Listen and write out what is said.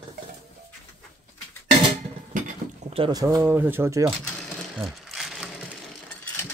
국자로 슬슬 저어줘요.